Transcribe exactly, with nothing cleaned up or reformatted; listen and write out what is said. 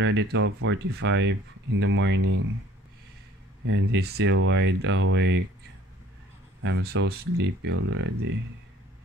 Already twelve forty-five in the morning and he's still wide awake. I'm so sleepy already.